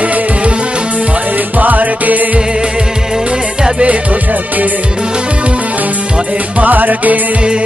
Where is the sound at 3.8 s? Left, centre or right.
Right.